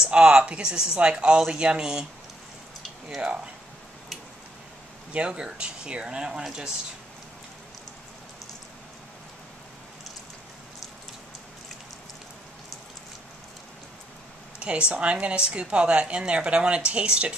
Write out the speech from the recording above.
Off because this is like all the yummy, yogurt here, and I don't want to just. Okay, so I'm going to scoop all that in there, but I want to taste it.